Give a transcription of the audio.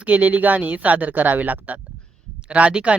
केलेली गाणी सादर करावी लागतात. राधिकाने.